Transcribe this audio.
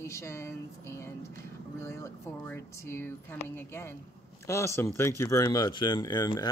And I really look forward to coming again. Awesome. Thank you very much. And